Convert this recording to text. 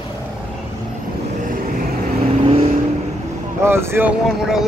ZL1 when I